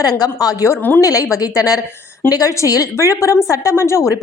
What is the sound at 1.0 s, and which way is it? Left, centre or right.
Speech, left.